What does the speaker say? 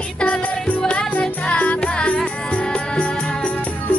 Kita berdua tetap pasang.